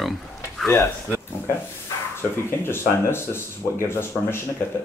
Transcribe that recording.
Yes. Okay. So if you can just sign this, this is what gives us permission to cut the